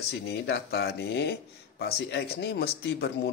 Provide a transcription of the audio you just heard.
Sini data ni, paksi X ni mesti bermula.